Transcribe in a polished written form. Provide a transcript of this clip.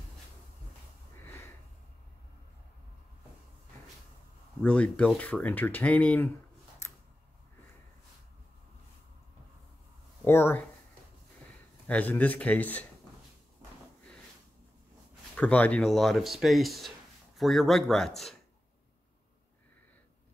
Really built for entertaining, or, as in this case, providing a lot of space for your rugrats.